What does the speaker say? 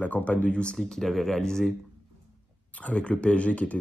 La campagne de Youth League qu'il avait réalisée avec le PSG qui était